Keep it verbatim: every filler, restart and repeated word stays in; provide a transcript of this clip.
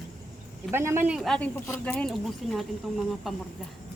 Iba naman yung ating pupurgahin, ubusin natin tong mga pamurga.